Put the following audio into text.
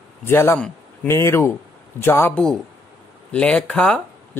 జలం, నీరు, జాబు, లేఖ.